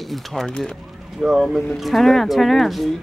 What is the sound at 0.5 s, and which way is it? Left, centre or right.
Speech, centre.